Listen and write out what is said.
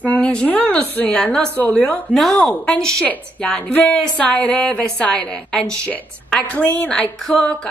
Yaşıyor musun yani, nasıl oluyor? No. And shit yani vesaire vesaire. And shit. I clean, I cook,